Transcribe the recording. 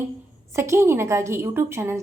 ಸಖಿ ನಿನಗಾಗಿ YouTube channel.